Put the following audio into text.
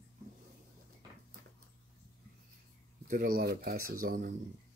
Did a lot of passes on him.